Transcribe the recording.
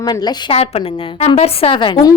கமெண்ட்ல ஷேர் பண்ணுங்க. நம்பர் 7.